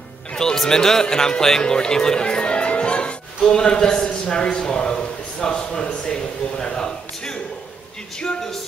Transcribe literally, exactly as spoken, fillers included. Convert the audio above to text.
I'm Philip Zaminda, and I'm playing Lord Evelyn Oakleigh. The woman I'm destined to marry tomorrow is not one and the same with the woman I love. Two, did you have those